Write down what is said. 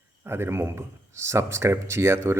അതിനു മുമ്പ് സബ്സ്ക്രൈബ് ചെയ്യാത്തവർ